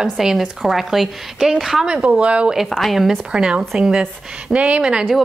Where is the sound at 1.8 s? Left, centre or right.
Centre.